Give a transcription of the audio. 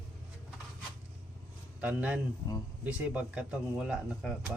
Tanan. Bisay bagkatong wala naka.